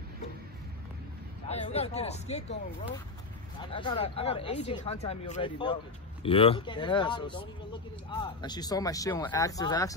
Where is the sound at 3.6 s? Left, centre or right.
Centre.